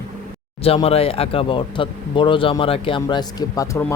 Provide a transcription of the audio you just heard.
জামারায় আকাবা অর্থাৎ বড় জামারাকে আমরা আজকে পাথর।